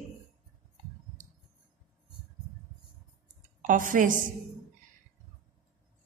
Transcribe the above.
Office.